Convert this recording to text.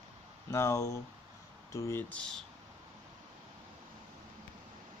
Now to reach.